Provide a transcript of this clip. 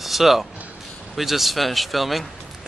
So, we just finished filming.